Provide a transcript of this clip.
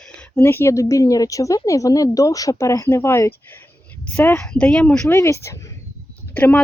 В них є дубільні речовини, і вони довше перегнивають. Це дає можливість тримати.